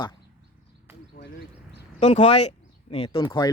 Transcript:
ต้นคอยนี่ต้นคอย